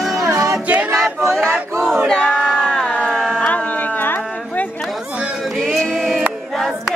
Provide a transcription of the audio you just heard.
¿Quién la podrá curar? Alguien, pues. Heridas.